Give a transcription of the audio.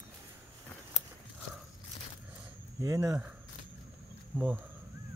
얘는 뭐.